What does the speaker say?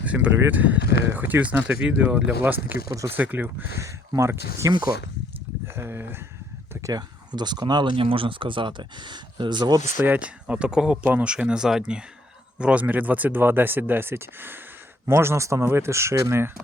Всім привіт! Хотів зняти відео для власників квадроциклів марки Kymco. Таке вдосконалення, можна сказати. З заводу стоять отакого плану шини задні в розмірі 22 10 10. Можна встановити шини.